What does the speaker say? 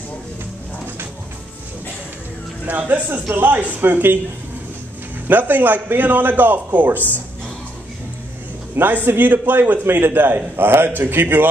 Now this is the life, Spooky. Nothing like being on a golf course. Nice of you to play with me today. I had to keep you.